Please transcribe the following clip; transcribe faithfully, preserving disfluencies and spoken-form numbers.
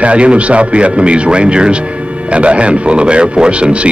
Battalion of South Vietnamese Rangers and a handful of Air Force and Sea.